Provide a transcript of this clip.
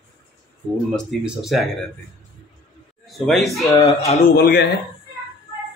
फूल मस्ती में सबसे आगे रहते हैं। सो गाइस आलू उबल गए हैं।